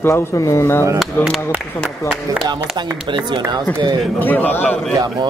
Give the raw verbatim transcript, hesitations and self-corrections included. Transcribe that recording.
Aplauso, no, nada. Los magos eso no aplauden. Quedamos tan impresionados que no podemos aplaudir. Quedamos.